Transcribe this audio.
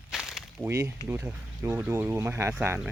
ปุ๋ยดูเถอะดูมหาศาลไหม